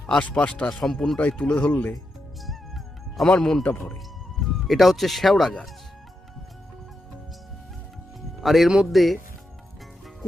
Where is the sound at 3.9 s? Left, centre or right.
Centre.